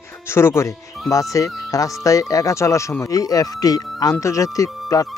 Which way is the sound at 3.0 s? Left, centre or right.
Left.